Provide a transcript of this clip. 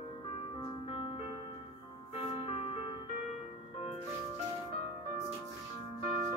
(no speech)